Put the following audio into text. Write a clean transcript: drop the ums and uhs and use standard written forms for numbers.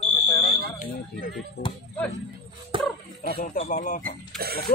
Ini ditipu. Langsung untuk lolos.